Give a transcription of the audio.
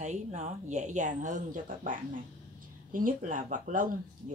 Thấy nó dễ dàng hơn cho các bạn này. Thứ nhất là vặt lông.